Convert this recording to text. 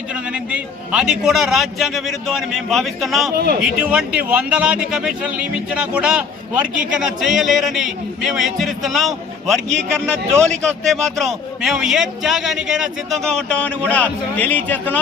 జరిగింది. అది కూడా రాజ్యాంగ విరుద్ధం అని మేము భావిస్తున్నాం. ఇటువంటి వందలాది కమిషన్లు నియమించినా కూడా వర్గీకరణ చేయలేరని మేము హెచ్చరిస్తున్నాం. వర్గీకరణ జోలికి వస్తే మాత్రం మేము ఏ త్యాగానికైనా సిద్ధంగా ఉంటామని కూడా తెలియజేస్తున్నాం.